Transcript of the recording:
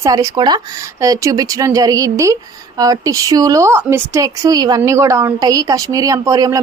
శారీస్ కూడా చూపించడం జరిగిద్ది. టిష్యూలో మిస్టేక్స్ ఇవన్నీ కూడా ఉంటాయి. కాశ్మీరీ ఎంపోరియంలో.